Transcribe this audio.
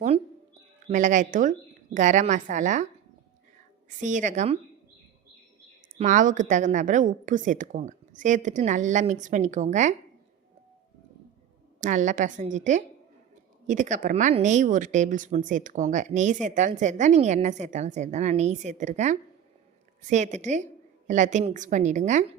Spoon மிளகாய்த்தூள், கரம் மசாலா, சீரகம், மாவுக்கு தகுந்த அப்புறம் உப்பு சேர்த்துக்கோங்க. சேர்த்துட்டு நல்லா மிக்ஸ் பண்ணிக்கோங்க. நல்லா பிசைஞ்சிட்டு இதுக்கப்புறமா நெய் ஒரு டேபிள் ஸ்பூன் சேர்த்துக்கோங்க. நெய் சேர்த்தாலும் சரி தான், நீங்கள் எண்ணெய் சேர்த்தாலும் சரி தான். நான் நெய் சேர்த்துருக்கேன். சேர்த்துட்டு எல்லாத்தையும் மிக்ஸ் பண்ணிவிடுங்க.